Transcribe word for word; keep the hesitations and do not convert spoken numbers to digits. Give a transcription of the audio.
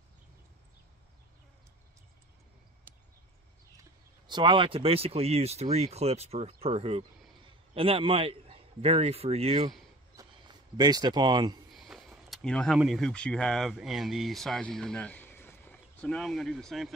So I like to basically use three clips per, per hoop. And that might vary for you based upon, you know, how many hoops you have and the size of your net. So now I'm gonna do the same thing.